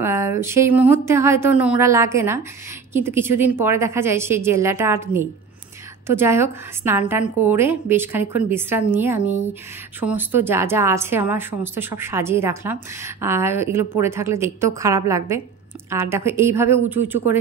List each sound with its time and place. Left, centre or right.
0.0 s a woman's voice: centre